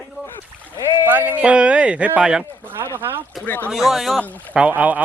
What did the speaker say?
ปลายังเนี่ย เฮ้ย เฮ้ย ปลาหยัง ปลาขาว ปลาขาว เอาอยู่ เอาอยู่ เอา เอา